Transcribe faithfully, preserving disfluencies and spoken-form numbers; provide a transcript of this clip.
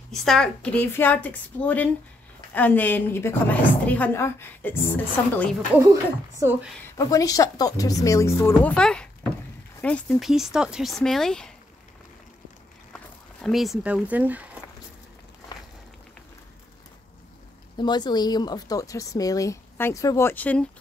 You start graveyard exploring and then you become a history hunter. It's, it's unbelievable. So we're going to shut Doctor Smelly's door over. Rest in peace, Doctor Smelly. Amazing building. The mausoleum of Doctor Smelly. Thanks for watching.